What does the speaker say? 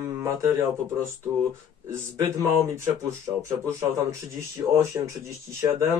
Materiał po prostu zbyt mało mi przepuszczał. Przepuszczał tam 38, 37.